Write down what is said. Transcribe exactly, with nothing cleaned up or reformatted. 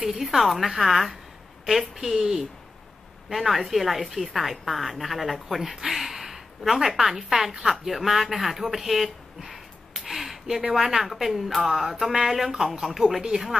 สีที่สองนะคะ เอส พี แน่นอน เอส พี อะไร เอส พี สายป่านนะคะ หลายๆคน น้องสายป่านนี่แฟนคลับเยอะมากนะคะ ทั่วประเทศ เรียกได้ว่านางก็เป็นเจ้าแม่เรื่องของของถูกและดีทั้งหลาย